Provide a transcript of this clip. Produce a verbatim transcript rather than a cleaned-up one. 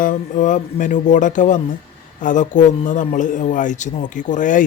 Menu ബോർഡൊക്കെ വന്ന് അതൊക്കെ ഒന്ന് നമ്മൾ വായിച്ച് നോക്കി. കുറേ.